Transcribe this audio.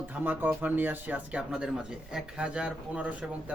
ধামাকা অফার নিয়ে আসছি আজকে আপনাদের মাঝে। 1000, 1500 এবং।